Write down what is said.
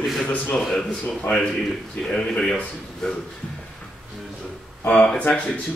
Because this will apply to anybody else who doesn't. It's actually two.